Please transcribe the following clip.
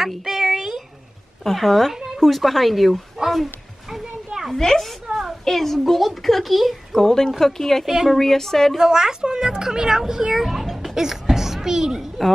Blackberry. Uh-huh. Who's behind you? This is Gold Cookie. Golden Cookie, I think Maria said. The last one that's coming out here is Speedy.